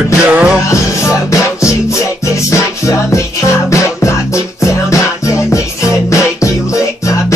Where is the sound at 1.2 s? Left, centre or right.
Left.